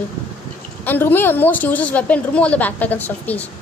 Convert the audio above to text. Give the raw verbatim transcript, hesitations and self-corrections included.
And remove your most useless weapon, remove all the backpack and stuff, please.